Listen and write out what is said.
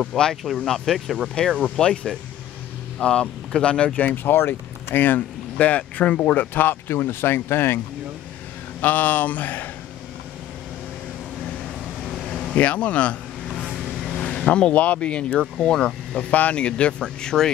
Actually, not fix it, repair it, replace it. Because I know James Hardie, and that trim board up top's doing the same thing. Yeah, I'm gonna lobby in your corner of finding a different tree.